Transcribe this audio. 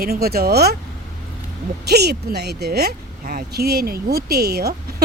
되는 거죠. 오케이 예쁜 아이들. 자, 기회는 요때예요.